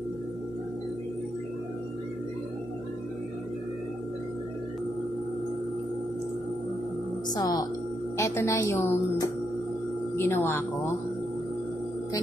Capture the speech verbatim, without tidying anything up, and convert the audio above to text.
So, eto na yung ginawa ko.